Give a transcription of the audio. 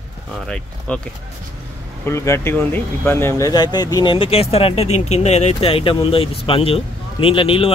Right, okay, full గట్టిగా ఉంది, ఇబ్బంది ఏం లేదు. అయితే దీన్ని ఎందుకు వేస్తారంటే దీని కింద ఏదైతే ఐటమ్ ఉందో ఇది స్పంజు, దీంట్లో నీళ్ళు.